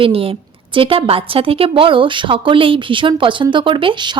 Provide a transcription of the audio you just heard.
নিয়ে, যেটা বাচ্চা থেকে বড় সকলেই ভীষণ পছন্দ করবে।